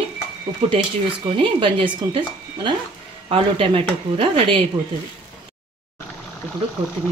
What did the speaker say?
ఉప్పు టేస్ట్ చూసుకొని బంద్ చేసుకుంటే మన ఆలు టమాటో కూర రెడీ అయిపోతుంది. ఇప్పుడు కొత్తిమీర.